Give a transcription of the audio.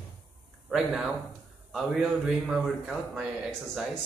Right now, I will doing my workout, my exercise.